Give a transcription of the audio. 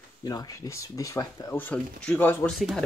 You know, this weapon. Also, do you guys want to see how